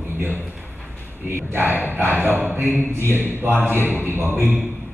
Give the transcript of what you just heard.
Được thì trải rộng trên toàn diện của tỉnh Quảng Bình.